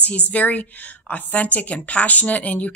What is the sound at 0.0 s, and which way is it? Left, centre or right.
A woman's voice, left.